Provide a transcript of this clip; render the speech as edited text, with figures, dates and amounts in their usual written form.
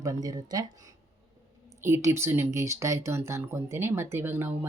ಬಂದಿರುತ್ತೆ. ಈ ಟಿಪ್ಸು ನಿಮಗೆ ಇಷ್ಟ ಆಯಿತು ಅಂತ ಅಂದ್ಕೊತೀನಿ. ಮತ್ತು ಇವಾಗ ನಾವು.